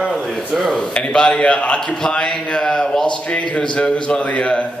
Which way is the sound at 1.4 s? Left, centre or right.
Left.